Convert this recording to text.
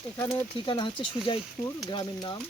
এখানে ঠিকানা হচ্ছে সুজাইতপুর গ্রামের নাম।